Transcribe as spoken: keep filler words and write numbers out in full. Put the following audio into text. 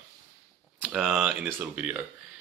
uh, in this little video.